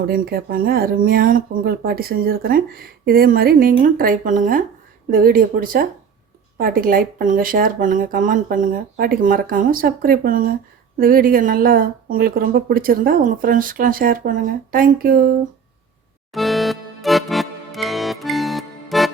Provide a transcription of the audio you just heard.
அப்படின்னு கேட்பாங்க. அருமையான பொங்கல் பாட்டி செஞ்சுருக்கிறேன். இதே மாதிரி நீங்களும் ட்ரை பண்ணுங்கள். இந்த வீடியோ பிடிச்சா பாட்டிக்கு லைக் பண்ணுங்கள், ஷேர் பண்ணுங்கள், கமெண்ட் பண்ணுங்கள். பாட்டிக்கு மறக்காமல் சப்ஸ்கிரைப் பண்ணுங்கள். இந்த வீடியோ நல்லா உங்களுக்கு ரொம்ப பிடிச்சிருந்தா உங்கள் ஃப்ரெண்ட்ஸ்க்கெலாம் ஷேர் பண்ணுங்கள். Thank you.